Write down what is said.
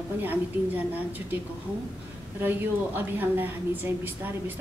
पनि हामी तिनजना जुटेको हौँ र यो अभियानलाई हामी चाहिँ बिस्तारै बिस्तारै।